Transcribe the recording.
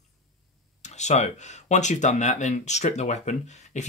So once you've done that, then strip the weapon. If